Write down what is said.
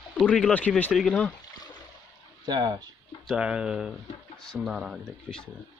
وال réglage كيفاش تريقلها؟ تاعش؟ تاع الصناره هكذا كيفاش؟